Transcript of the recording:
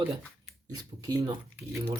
І спокійно її можна.